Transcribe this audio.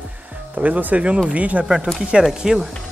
Talvez você viu no vídeo, né? Perguntou o que que era aquilo.